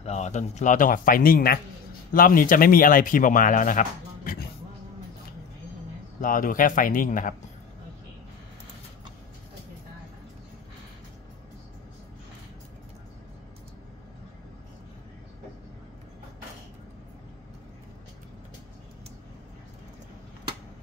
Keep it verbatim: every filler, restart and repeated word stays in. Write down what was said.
รอจนรอจนกว่าไฟนิ่งนะ รอบนี้จะไม่มีอะไรพิมพ์ออกมาแล้วนะครับ รอดูแค่ไฟนิ่งนะครับ